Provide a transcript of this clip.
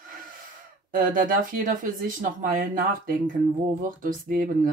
Da darf jeder für sich nochmal nachdenken, wo wird durchs Leben